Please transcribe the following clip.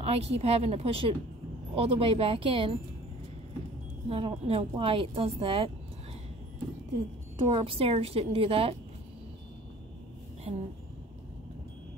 I keep having to push it all the way back in. And I don't know why it does that. The door upstairs didn't do that. And